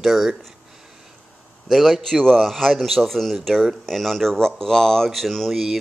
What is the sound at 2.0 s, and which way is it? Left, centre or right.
Speech, centre.